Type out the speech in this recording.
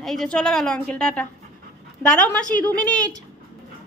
এই যে চলে গেল আঙ্কেল, টাটা। দাঁড়াও মাসি 2 মিনিট।